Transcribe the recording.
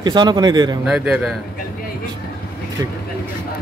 किसानों को नहीं दे रहे हैं? नहीं दे रहे हैं। ठीक।